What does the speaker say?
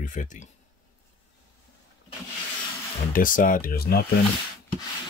350. On this side, there's nothing.